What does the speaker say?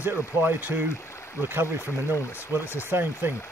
Does that apply to recovery from an illness? Well, it's the same thing.